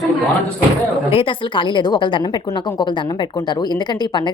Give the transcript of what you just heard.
అయితే అసలు ఖాళీ లేదు. ఒకళ్ళు దండం పెట్టుకున్నాక ఇంకొకరు దండం పెట్టుకుంటారు. ఎందుకంటే ఈ పండగ.